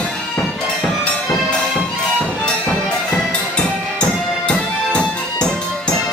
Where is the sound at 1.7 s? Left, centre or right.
Centre.